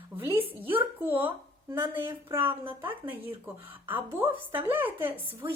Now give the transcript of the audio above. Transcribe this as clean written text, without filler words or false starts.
Вліз Юрко на неї вправно, так, на гірку, або вставляєте своє.